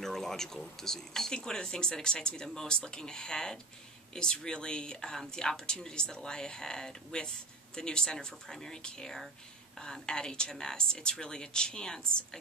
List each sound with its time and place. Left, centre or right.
0.0 s speech: centre